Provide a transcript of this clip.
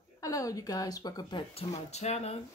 Hello you guys, welcome back to my channel.